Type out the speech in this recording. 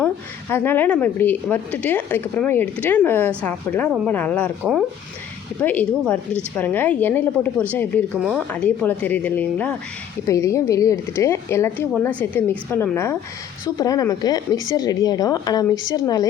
அதனால் நம்ம இப்படி வறுத்துட்டு அதுக்கப்புறமா எடுத்துகிட்டு நம்ம சாப்பிடலாம், ரொம்ப நல்லாயிருக்கும். இப்போ இதுவும் வறுத்துருச்சு பாருங்கள். எண்ணெயில் போட்டு பொரிச்சா எப்படி இருக்குமோ அதே போல் தெரியுது இல்லைங்களா? இப்போ இதையும் வெளியே எடுத்துகிட்டு எல்லாத்தையும் ஒன்றா சேர்த்து மிக்ஸ் பண்ணோம்னா சூப்பராக நமக்கு மிக்சர் ரெடி ஆகிடும். ஆனால் மிக்சர்னாலே